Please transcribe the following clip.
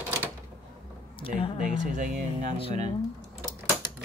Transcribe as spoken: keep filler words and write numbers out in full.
Để à, để cái sợi dây ngang rồi này.